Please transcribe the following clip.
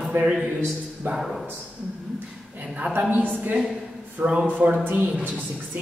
Fair used barrels. And Atamisque from 14 to 16